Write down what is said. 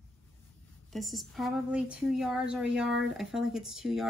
This is probably 2 yards or a yard. I feel like it's 2 yards.